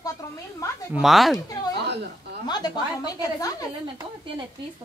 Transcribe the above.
4,000 más de Más. 4,000, creo yo. Más de 4,000 quetzales. Quiere decir que el entonces tiene pisto.